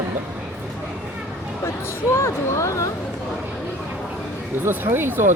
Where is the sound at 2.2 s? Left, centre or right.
Left.